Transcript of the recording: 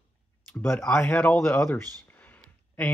But I had all the others.